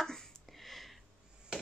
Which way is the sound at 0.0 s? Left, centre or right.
Centre.